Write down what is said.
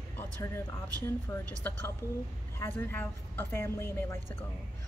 Alternative option for just a couple hasn't have a family and they like to go.